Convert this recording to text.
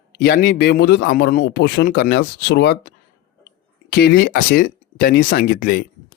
यांनी बेमुदत आमरण उपोषण करण्यास सुरुवात केली असे त्यांनी सांगितले.